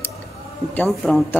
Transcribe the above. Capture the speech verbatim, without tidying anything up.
Então pronto.